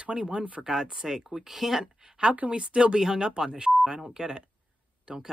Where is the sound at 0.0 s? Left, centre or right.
Right; by 1.9 s centre.